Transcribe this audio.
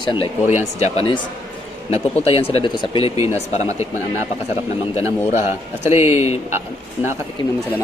Like Koreans, Japanese. Nagpupunta yan sila dito sa Pilipinas para matikman ang napakasarap na mangga na mura ha. Actually, nakatikim naman sila.